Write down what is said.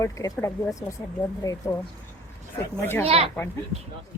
કે થોડાક દિવસ વરસાદ બંધ રહે તો કંઈક મજા આવે આપણને.